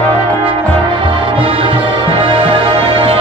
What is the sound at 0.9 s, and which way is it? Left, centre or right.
Music, right.